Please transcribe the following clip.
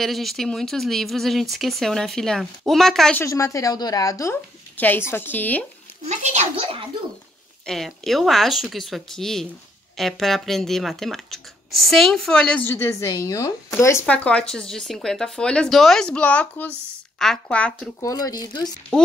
A gente tem muitos livros, a gente esqueceu, né, filha? Uma caixa de material dourado, que é isso aqui. Material dourado? É, eu acho que isso aqui é para aprender matemática. 100 folhas de desenho, 2 pacotes de 50 folhas, 2 blocos A4 coloridos.